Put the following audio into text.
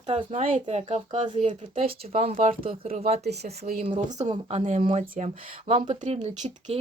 Та, знаєте, яка вказує про те, що вам варто керуватися своїм розумом, а не емоціям. Вам потрібно чіткий.